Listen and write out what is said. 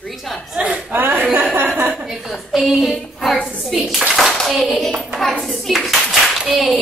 Three times. Sorry. It goes 8 parts of speech, 8 parts of speech, 8.